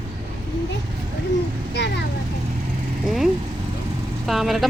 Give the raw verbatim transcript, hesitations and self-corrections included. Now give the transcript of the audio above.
ഒരു മുട്ട. ഉം. താമരയുടെ.